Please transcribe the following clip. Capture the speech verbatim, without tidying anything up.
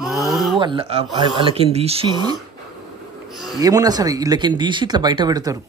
మావాడు అల్ల వాళ్ళకి తీసి ఏమున్నా సరే వీళ్ళకి తీసి ఇట్లా బయట పెడతారు.